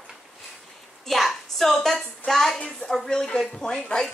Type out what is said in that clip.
Yeah, so that is a really good point, right?